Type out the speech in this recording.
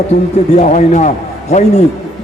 তুলতে দেওয়া হয় না, হয়নি।